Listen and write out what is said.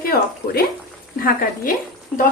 Of করে ঢাকা দিয়ে 10।